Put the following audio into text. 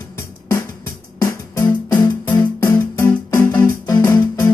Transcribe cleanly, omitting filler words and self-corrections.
(no speech)